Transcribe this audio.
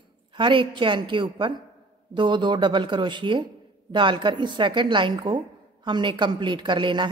हर एक चैन के ऊपर 2-2 डबल क्रोशिए डालकर इस सेकंड लाइन को हमने कंप्लीट कर लेना है।